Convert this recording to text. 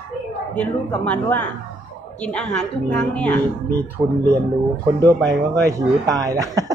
เรียนรู้กับมันว่า กินอาหารทุกครั้งเนี่ย มีทุนเรียนรู้ คนทั่วไปก็หิวตายแล้ว